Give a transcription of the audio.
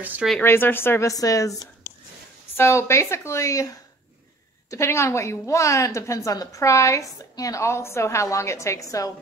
Straight razor services. So basically, depending on what you want, depends on the price and also how long it takes. So.